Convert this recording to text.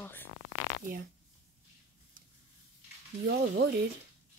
Yeah. You all voted.